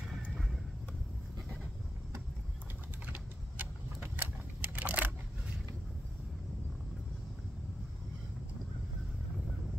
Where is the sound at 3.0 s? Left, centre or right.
Right.